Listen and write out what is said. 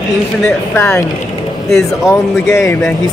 Infinite Fang is on the game and he's